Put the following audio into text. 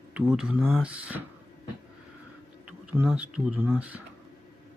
Тут в нас. Тут в нас, тут в нас.